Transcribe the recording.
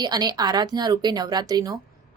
અને આરાધના રૂપે નવરાત્રિનો.